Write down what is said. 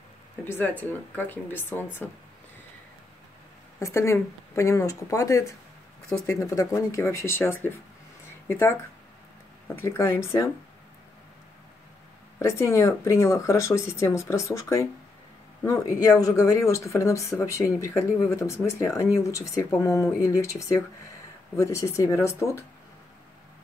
Обязательно, как им без солнца. Остальным понемножку падает. Кто стоит на подоконнике, вообще счастлив. Итак, отвлекаемся. Растение приняло хорошо систему с просушкой. Ну, я уже говорила, что фаленопсисы вообще неприхотливые в этом смысле. Они лучше всех, по-моему, и легче всех в этой системе растут.